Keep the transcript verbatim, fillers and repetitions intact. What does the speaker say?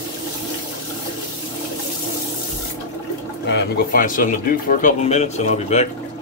All right, I'm gonna go find something to do for a couple of minutes and I'll be back.